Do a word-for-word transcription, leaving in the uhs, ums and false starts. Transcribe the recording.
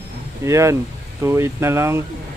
Ayan, two eight na lang.